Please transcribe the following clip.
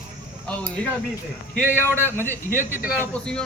अहो, हे एवढं म्हणजे हे किती वेळापासून येऊन?